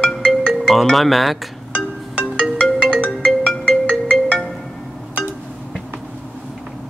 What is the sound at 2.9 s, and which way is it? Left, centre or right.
Music, left.